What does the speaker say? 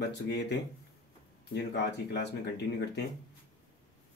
बच चुके थे, जिनका आज की क्लास में कंटिन्यू करते हैं।